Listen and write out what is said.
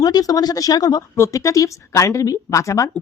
Tips তোমাদের সাথে share করবো, প্রত্যেকটা টিপস কারেন্টের বিল বাঁচাবার।